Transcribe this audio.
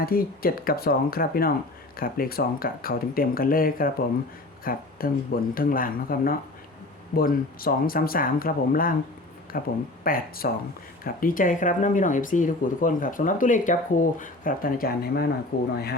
ที่ 7 กับ 2 ครับพี่น้องครับเลข2กับเขาเต็มๆกันเลยครับผมครับทั้งบนทั้งล่างนะครับเนาะ บน 2 3 3 ครับผมล่างครับผม 8 2 ครับดีใจครับน้ำพี่น้อง FC ทุกคู่ทุกคนครับสำหรับตัวเลขจับคู่ครับท่านอาจารย์ให้มาหน่อยคู่หน่อย